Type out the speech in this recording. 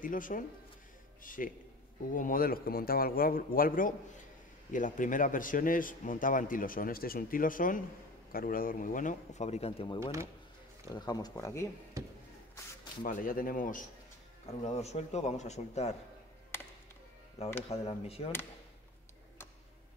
Tillotson, sí, hubo modelos que montaba el Walbro y en las primeras versiones montaban Tillotson. Este es un Tillotson, carburador muy bueno, un fabricante muy bueno. Lo dejamos por aquí. Vale, ya tenemos carburador suelto. Vamos a soltar la oreja de la admisión.